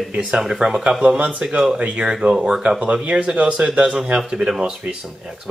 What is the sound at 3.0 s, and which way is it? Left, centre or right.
Speech, right.